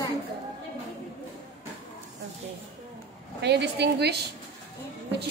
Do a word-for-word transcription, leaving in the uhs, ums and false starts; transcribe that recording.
Okay. Can you distinguish which